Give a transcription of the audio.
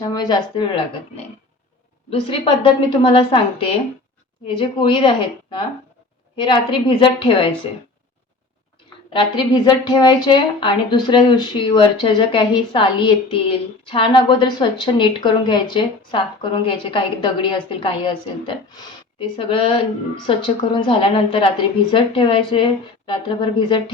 त्यामुळे जास्त वेळ लागत नाही. दुसरी पद्धत मी तुम्हाला सांगते. हे जे कुळीद आहेत ना, हे रात्री भिजत ठेवायचे. रात्री भिजत ठेवायचे आणि दुसऱ्या दिवशी वरच्या ज्या काही साली येतील, छान अगोदर स्वच्छ नीट करून घ्यायचे, साफ करून घ्यायचे. काही दगडी असेल, काही असेल तर ते सगळं स्वच्छ करून झाल्यानंतर रात्री भिजत ठेवायचे. रात्रभर भिजत.